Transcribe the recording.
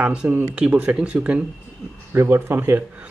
Samsung keyboard settings, you can revert from here.